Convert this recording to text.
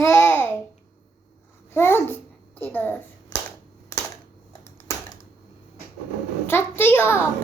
Hey. Sen Çatlıyor.